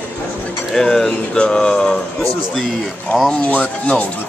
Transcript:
And this is the omelet, no, the